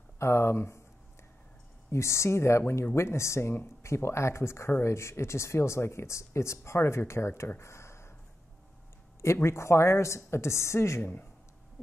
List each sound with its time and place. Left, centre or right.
0.2 s speech: left
1.9 s speech: left
7.4 s a sound: left
9.2 s speech: left
11.0 s speech: left